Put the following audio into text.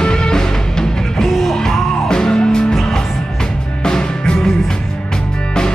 In the pool hall, the hustlers and the losers.